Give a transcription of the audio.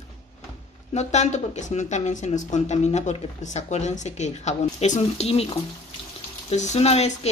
No tanto, porque si no también se nos contamina, porque pues acuérdense que el jabón es un químico. Entonces una vez que